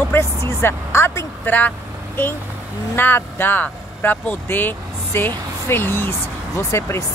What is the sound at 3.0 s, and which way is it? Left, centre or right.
Speech, left.